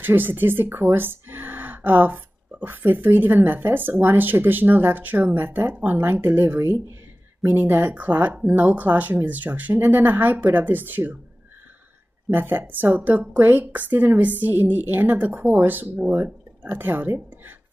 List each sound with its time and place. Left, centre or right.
0.0 s speech: right
12.3 s speech: right